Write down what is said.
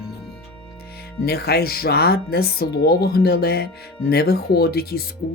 Нехай жадне слово гниле не виходить із.